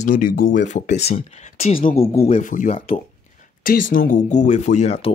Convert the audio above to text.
No dey go well for person. Things no go go well for you at all. Things no go go well for you at all.